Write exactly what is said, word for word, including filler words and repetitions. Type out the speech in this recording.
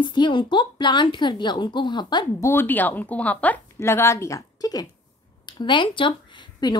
थी उनको प्लांट कर दिया, उनको वहां पर बो दिया, उनको वहां पर लगा दिया, ठीक है। व्हेन जब।